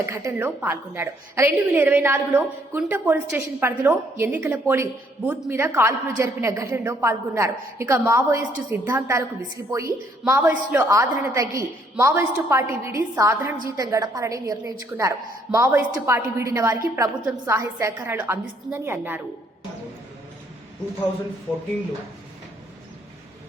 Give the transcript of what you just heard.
ఘటనలో పాల్గొన్నాడు. 2024లో కుంట police station పరిధిలో ఎన్నికల పోలింగ్ బూత్ మీద కాల్పులు జరిపిన ఘటనలో పాల్గొన్నారు. ఇక మావోయిస్టు సిద్ధాంతాలకు విసిగిపోయి మావోయిస్టులో ఆదరణ తగ్గి మావోయిస్టు పార్టీ వీడి సాధారణ జీవితం గడపాలని నిర్ణయించుకున్నారు. మావోయిస్టు పార్టీ వీడిన వారికి ప్రభుత్వం సహాయ సహకారాలు అందిస్తుందని అన్నారు. 2014లో.